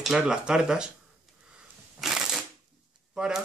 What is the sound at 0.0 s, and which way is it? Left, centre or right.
Speech, centre.